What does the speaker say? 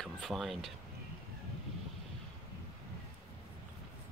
Confined.